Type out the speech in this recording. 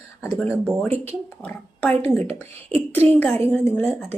അതുപോലെ ബോഡിക്കും ഉറപ്പായിട്ടും കിട്ടും. ഇത്രയും കാര്യങ്ങൾ നിങ്ങൾ അത്.